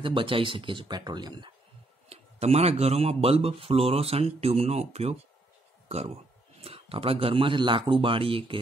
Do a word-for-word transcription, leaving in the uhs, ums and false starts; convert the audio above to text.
બચાવી શકીએ છીએ પેટ્રોલિયમને. તમારા ઘરોમાં બલ્બ ફ્લોરોસન્ટ ટ્યુબનો ઉપયોગ કરવો. તો આપણા ઘરમાં જે લાકડું બાળીએ કે.